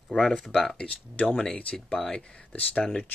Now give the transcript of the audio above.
Right off the bat, it's dominated by the standard